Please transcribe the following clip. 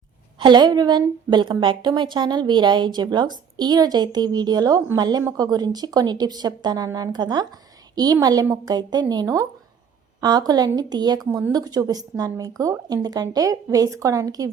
Hello everyone, welcome back to my channel Veera AJ blogs. ఈరోజు అయితే ఈ వీడియోలో మల్లె మొక్క గురించి కొన్ని టిప్స్ చెప్తాను అన్నాను కదా. ఈ మల్లె మొక్క అయితే నేను ఆకులన్నీ తీయక ముందుకు చూపిస్తున్నాను మీకు, ఎందుకంటే వేసుకోవడానికి.